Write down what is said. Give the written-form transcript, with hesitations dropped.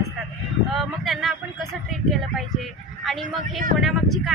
असतात. मग त्यांना आपण कसं ट्रीट केलं पाहिजे आणि मग हे होण्यामागची.